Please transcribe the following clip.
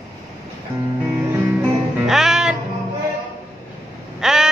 And.